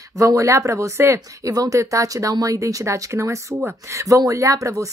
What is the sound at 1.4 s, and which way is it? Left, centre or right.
Speech, right.